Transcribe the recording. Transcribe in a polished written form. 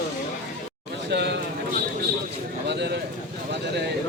সমস্যা আমাদের।